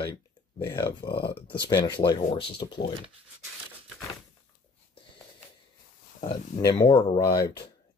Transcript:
They have the Spanish light horses deployed. Namur arrived.